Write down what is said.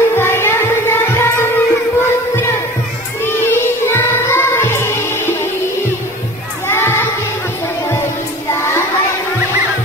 Yamuna Brahmaputra Krishna Kaveri.